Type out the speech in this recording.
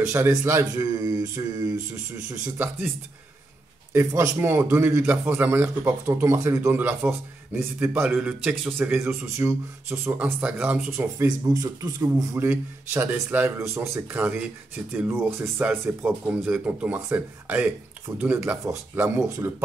Shades Live, cet artiste. Et franchement, donnez-lui de la force, de la manière que Tonton Marcel lui donne de la force. N'hésitez pas à le check sur ses réseaux sociaux, sur son Instagram, sur son Facebook, sur tout ce que vous voulez. Shades Live, le son c'est carré, c'était lourd, c'est sale, c'est propre, comme dirait Tonton Marcel. Allez, faut donner de la force. L'amour, c'est le